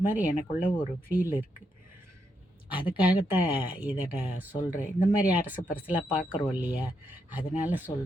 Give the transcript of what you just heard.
மாதிரி எனக்குள்ள ஒரு ஃபீல் இருக்குது. அதுக்காகத்தான் இதை நான் சொல்கிறேன். இந்த மாதிரி அரசு பரிசெல்லாம் பார்க்குறோம் இல்லையா, அதனால சொல்கிறேன்.